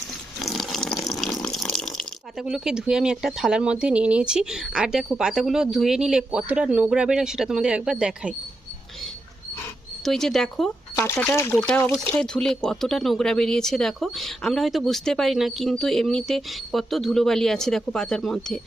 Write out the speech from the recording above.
পাতাগুলোকে ধুয়ে আমি একটা থালার মধ্যে নিয়ে নিয়েছি। আর দেখো পাতাগুলো ধুয়ে নিলে কতটা নোংরা বেরোয় সেটা তোমাদের একবার দেখাই। তো এই যে দেখো পাতাটা গোটা অবস্থায় ধুলে কতটা নোংরা বেরিয়েছে দেখো, আমরা হয়তো বুঝতে পারি না, কিন্তু এমনিতে কত ধুলোবালি আছে দেখো পাতার মধ্যে।